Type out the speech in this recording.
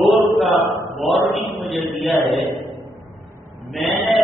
का वार्निंग मुझे दिया है। मैंने।